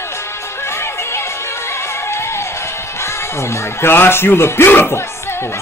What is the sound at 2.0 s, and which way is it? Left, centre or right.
Music, left.